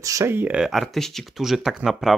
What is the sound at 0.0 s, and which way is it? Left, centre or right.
Speech, right.